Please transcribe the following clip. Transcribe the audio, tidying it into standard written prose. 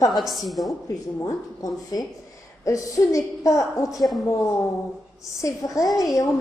Par accident, plus ou moins, tout compte fait. Ce n'est pas entièrement... C'est vrai et en